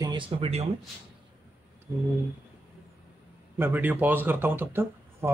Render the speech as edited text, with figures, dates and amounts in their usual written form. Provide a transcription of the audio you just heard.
इसमें वीडियो में। तो मैं वीडियो पॉज करता हूँ तब तक।